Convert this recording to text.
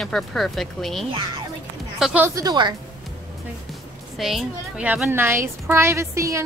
Camper perfectly. Yeah, I like So close the door. See, we have a nice privacy.